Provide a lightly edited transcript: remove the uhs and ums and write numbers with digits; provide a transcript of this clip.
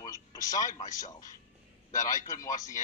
Was beside myself that I couldn't watch the